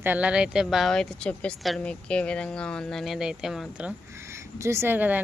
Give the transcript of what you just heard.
తెల్లారైతే బావ అయితే చూపిస్తాడు మీకు ఏ విధంగా ఉందనేది అయితే మాత్రం. చూసారు కదా.